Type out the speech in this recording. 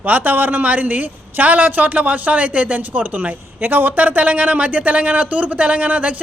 వాతావరణం మారింది. చాలా చోట్ల వర్షాలు అయితే దంచి కొడుతున్నాయి. ఇక ఉత్తర తెలంగాణ, మధ్య తెలంగాణ, తూర్పు తెలంగాణ, దక్షిణ